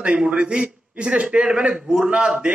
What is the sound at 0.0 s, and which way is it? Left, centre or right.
A man's voice, centre.